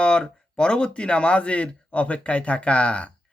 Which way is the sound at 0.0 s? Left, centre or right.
Left.